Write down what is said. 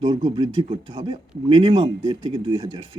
দৈর্ঘ্য বৃদ্ধি করতে হবে মিনিমাম 1,500 থেকে 2,000 ফিট।